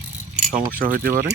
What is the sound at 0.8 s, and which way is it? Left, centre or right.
Mechanisms, right.